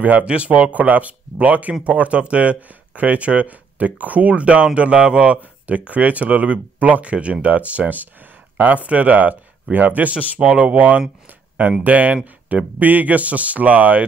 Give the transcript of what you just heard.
We have this wall collapse blocking part of the crater. They cool down the lava. They create a little bit blockage in that sense. After that, we have this smaller one, and then the biggest slide.